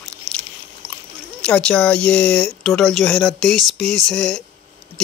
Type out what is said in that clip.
अच्छा, ये टोटल जो है ना 23 पीस है।